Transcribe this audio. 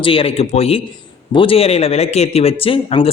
பூஜை அறைக்கு போய் பூஜை அறையில் விளக்கேற்றி வச்சு அங்கு.